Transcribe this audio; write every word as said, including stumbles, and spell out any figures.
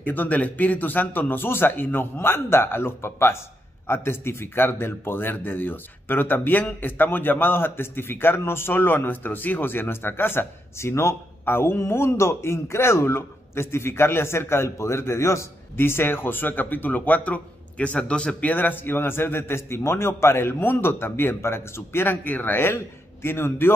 Es donde el Espíritu Santo nos usa y nos manda a los papás a testificar del poder de Dios. Pero también estamos llamados a testificar no solo a nuestros hijos y a nuestra casa, sino a un mundo incrédulo, testificarle acerca del poder de Dios. Dice Josué capítulo cuatro que esas doce piedras iban a ser de testimonio para el mundo también, para que supieran que Israel tiene un Dios.